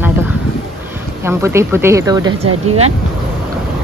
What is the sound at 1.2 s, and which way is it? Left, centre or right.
Speech, centre.